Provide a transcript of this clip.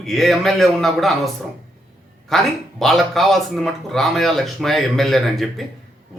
ఏ MLA ఉన్నా కూడా అనవసరం. కానీ వాళ్ళకి కావాల్సింది మటుకు రామయ్య లక్ష్మయ్య ఎమ్మెల్యేనని చెప్పి.